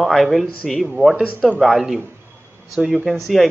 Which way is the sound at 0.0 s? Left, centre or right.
Centre.